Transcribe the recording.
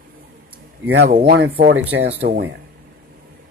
You have a 1 in 40 chance to win.